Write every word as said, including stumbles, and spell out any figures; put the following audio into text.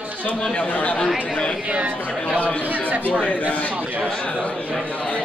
Someone from our group went and reported back.